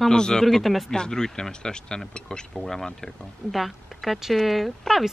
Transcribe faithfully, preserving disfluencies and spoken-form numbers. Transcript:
Ама за другите места. И за другите места ще стане пък още по-голяма антиреклама. Да, така че прави.